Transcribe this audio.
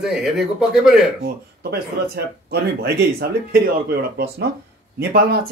चाहिँ हेरेको पक्कै पनि हेर्नु। हो, तपाईँ सुरक्षाकर्मी भएकै हिसाबले फेरि अर्को एउटा प्रश्न, नेपालमा।